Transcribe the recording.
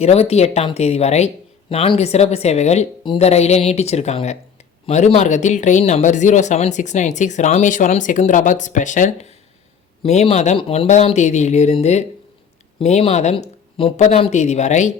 28ஆம் தேதி வரை 4 சிறப்பு சேவைகள் இந்த ரயிலை நீட்டிச்சிருக்காங்க. மறுமார்க்கத்தில் train number 07696 Rameswaram Secunderabad special மே மாதம் 9ஆம் தேதியிலிருந்து மே மாதம் 30ஆம் தேதி வரை.